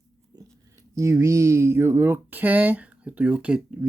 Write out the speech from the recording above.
이 위 요렇게 또 요렇게.